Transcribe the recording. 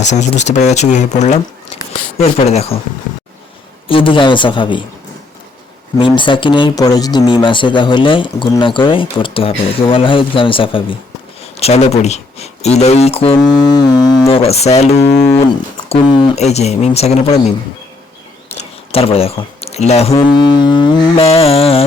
আশা করছি বুঝতে পেরে গেছো কীভাবে পড়লাম। এরপরে দেখো ঈদগামে সাফাবি, মিম সাকিনের পরে যদি মিম আসে তাহলে গুন্না করে পড়তে হবে, একে বলা হয় ঈদগামে সাফাবি। চলো পড়ি, ইলাইকুম মুরসালুন, কুম, এই যে মিম সাকিনের পরে মিম। তারপরে দেখো লাহুম মা।